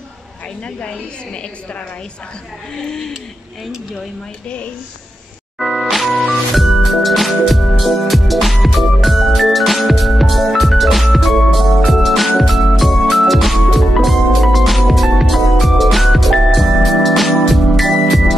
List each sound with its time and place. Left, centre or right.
0.7 s a woman's voice: left
2.8 s speech: centre
5.6 s music: centre